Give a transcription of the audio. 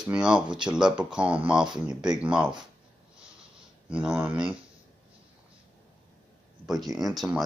Me off with your leprechaun mouth and your big mouth. You know what I mean? But you're into my